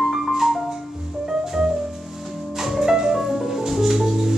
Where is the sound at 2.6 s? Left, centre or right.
Centre.